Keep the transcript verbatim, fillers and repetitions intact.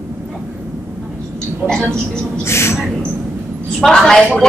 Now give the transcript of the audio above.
Μπορείς να τους πεις όμως και στο μέλλον. Τους πας Άμα έχουν.